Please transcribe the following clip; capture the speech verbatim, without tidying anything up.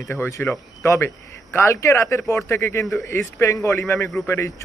নিতে হয়েছিল। তবে কালকে রাতের পর থেকে কিন্তু ইস্ট বেঙ্গল ইমামি গ্রুপের এই